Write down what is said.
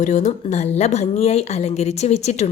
ഓരോന്നും നല്ല ഭംഗിയായി അലങ്കരിച്ച് വെച്ചിട്ടുണ്ട്.